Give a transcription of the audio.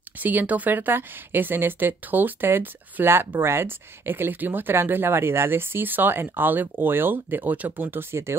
Siguiente oferta es en este Toasted Flatbreads. El que les estoy mostrando es la variedad de Sea Salt and Olive Oil de 8.78.